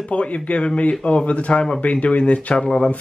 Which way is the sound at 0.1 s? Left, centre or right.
Left.